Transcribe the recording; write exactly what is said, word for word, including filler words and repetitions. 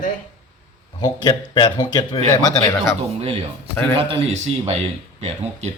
หกเจ็ดแปดหกเจ็ดไปได้มาจากไหนล่ะครับ ตรงๆเลยเหรอซื้อลอตเตอรี่สี่ใบแปดหกเจ็ด